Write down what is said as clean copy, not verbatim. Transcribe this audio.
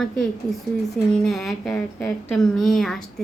আমাকে কিছুই চিনি না, একা একা একটা মেয়ে আসতে।